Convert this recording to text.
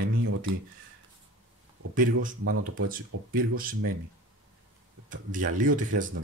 Ότι ο πύργος, μάλλον το πω έτσι, ο πύργος σημαίνει διαλύω ό,τι χρειάζεται να